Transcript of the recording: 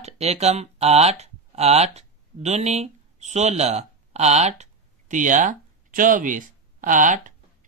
एकम 8, 8 दूनी 16, 8 तिया 24, 8।